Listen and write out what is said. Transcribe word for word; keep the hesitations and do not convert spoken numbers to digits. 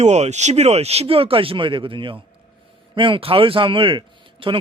십일월, 십이월까지 심어야 되거든요. 왜냐면 가을삼을 저는.